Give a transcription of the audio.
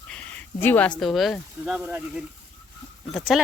जीव असतो हो. तू जा बरं आधी घरी. आता चला.